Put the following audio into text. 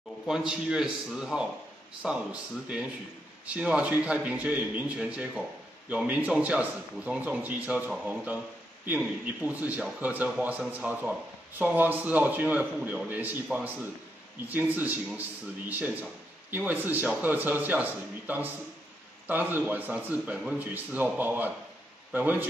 有关7月10号上午10点许，新化区太平街与民权街口，有民众驾驶普通重机车闯红灯，并与一部自小客车发生擦撞，双方事后均未互留联系方式，已经自行驶离现场。因为自小客车驾驶于当日晚上至本分局事后报案，本分局。